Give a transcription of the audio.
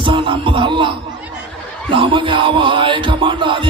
ನಮ್ಮದಲ್ಲ. ನಮಗೆ ಯಾವ ಹೈಕಮಾಂಡ್.